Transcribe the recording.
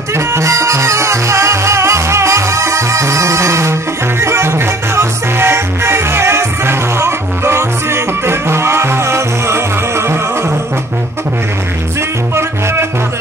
Y igual que no siente, este no siente nada. Sí, porque vengo.